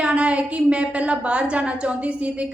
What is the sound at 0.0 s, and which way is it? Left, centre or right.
A woman's voice, right.